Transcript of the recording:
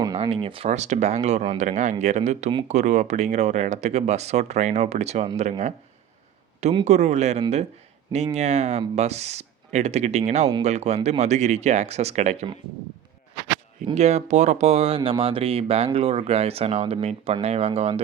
நீங்கள் ஃபர்ஸ்ட்டு பெங்களூர் வந்துடுங்க. அங்கேருந்து தும்கூரு அப்படிங்கிற ஒரு இடத்துக்கு பஸ்ஸோ ட்ரெயினோ பிடிச்சி வந்துடுங்க. தும்கூருலேருந்து நீங்கள் பஸ் எடுத்துக்கிட்டிங்கன்னா உங்களுக்கு வந்து மதுகிரிக்கு ஆக்சஸ் கிடைக்கும். இங்கே போகிறப்போ இந்த மாதிரி பெங்களூர் காய்ஸை நான் வந்து மீட் பண்ணேன். இவங்க வந்து